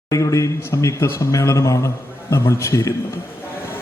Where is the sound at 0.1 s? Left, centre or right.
Left.